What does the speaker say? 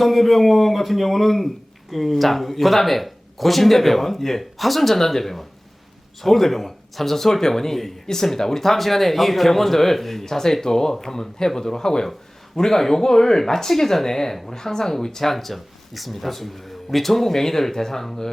부산대병원 같은 경우는 자, 예. 그다음에 고신대병원, 예. 화순전남대병원, 서울대병원. 삼성서울병원이 예. 있습니다. 우리 다음 시간에 이 다음 시간에 병원들 보죠. 예. 자세히 또 한번 해보도록 하고요. 우리가 요걸 마치기 전에 우리 항상 우리 제한점 있습니다. 그렇습니다. 예. 우리 전국 명의들을 대상을.